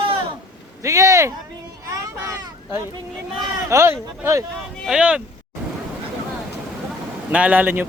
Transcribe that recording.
Sige! Ay. Ay, ay, ayun. Naalala niyo.